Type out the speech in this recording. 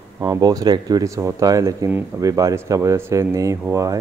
बहुत सारे एक्टिविटीज़ होता है, लेकिन अभी बारिश का वजह से नहीं हुआ है।